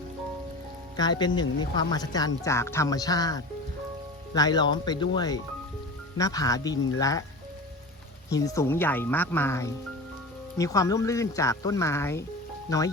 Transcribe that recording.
กลายเป็นหนึ่งในความมหัศจรรย์จากธรรมชาติ รายล้อมไปด้วย หน้าผาดินและ หินสูงใหญ่มากมาย มีความร่มรื่นจากต้นไม้น้อย